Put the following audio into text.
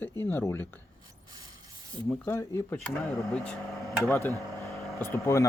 І на ролик. Вмикаю і починаю робити, давати поступове.